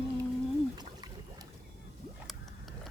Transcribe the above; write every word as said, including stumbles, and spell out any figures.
ม